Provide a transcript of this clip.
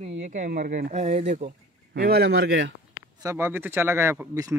ये क्या है, मर गए ना? ये देखो, ये वाला मर गया. सब अभी तो चला गया 20 मिनट.